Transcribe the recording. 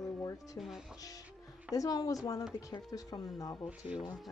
Work too much. This one was one of the characters from the novel too.